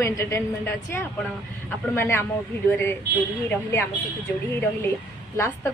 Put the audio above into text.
Entertainment ଅଛି। ଆପଣମାନେ ଆମ ଭିଡ଼ିଓରେ ଯୋଡ଼ି ହେଇ ରହିଲେ, ଆମ ସହିତ ଯୋଡ଼ି ହେଇ ରହିଲେ ଲାଷ୍ଟ।